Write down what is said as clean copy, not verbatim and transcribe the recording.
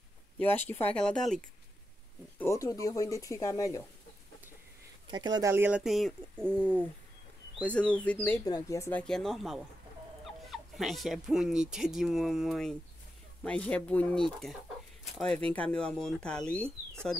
Eu acho que foi aquela dali. Outro dia eu vou identificar melhor. Que aquela dali, ela tem o coisa no vidro meio branco. E essa daqui é normal, ó. Mas é bonita de mamãe. Mas é bonita. Olha, vem cá, meu amor, não tá ali. Só de